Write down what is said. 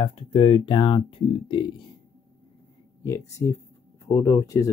Have to go down to the exe folder, which is a